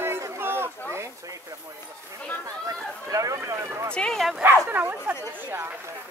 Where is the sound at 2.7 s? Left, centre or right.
Right.